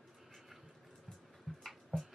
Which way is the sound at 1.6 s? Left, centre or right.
Centre.